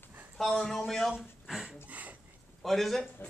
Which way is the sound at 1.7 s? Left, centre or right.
Right.